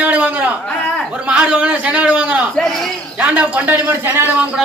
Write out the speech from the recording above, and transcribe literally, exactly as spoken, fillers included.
ஆடு வாங்குறோம். ஒரு மாடு வாங்கினா சென ஆடு வாங்குறோம். சரி. ஏன்டா பொண்டாட்டி மாடு சென ஆடு வாங்க?